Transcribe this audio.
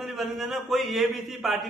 भनिँदैन, कोही ABC party.